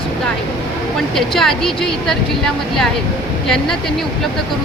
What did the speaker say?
सुद्धा आहे, पण त्याच्या आधी जे इतर जिल्ह्यामधले आहेत त्यांना त्यांनी उपलब्ध करून.